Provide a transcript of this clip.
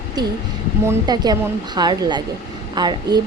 সত্যি মনটা কেমন ভার লাগে। আর।